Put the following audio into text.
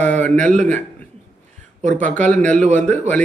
நெல்லுங்க, ஒரு பக்கால நெல் வந்து வழி.